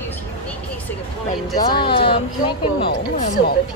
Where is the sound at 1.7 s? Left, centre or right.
Centre.